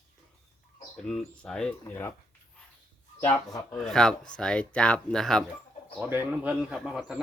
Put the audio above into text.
เป็นสายนี่ครับจับครับเออ ครับสายจับนะครับ ขอแบ่งน้ำเพิ่นครับมาพัฒนา